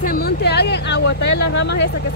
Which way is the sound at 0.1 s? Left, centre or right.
Left.